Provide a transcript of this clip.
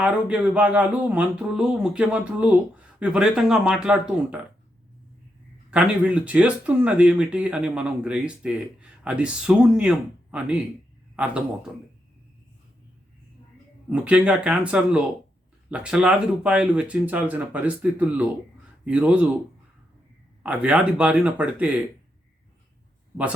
ఆరోగ్య విభాగాలు, మంత్రులు, ముఖ్యమంత్రులు విపరీతంగా మాట్లాడుతూ ఉంటారు. కానీ వీళ్ళు చేస్తున్నది ఏమిటి అని మనం గ్రహిస్తే అది శూన్యం అని అర్థమవుతుంది. ముఖ్యంగా క్యాన్సర్లో లక్షలాది రూపాయలు వెచ్చించాల్సిన పరిస్థితుల్లో ఈరోజు ఆ వ్యాధి బారిన పడితే.